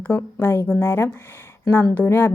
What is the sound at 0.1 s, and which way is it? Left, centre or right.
A woman's voice, left.